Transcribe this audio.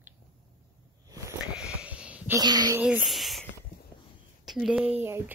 Hey guys, today I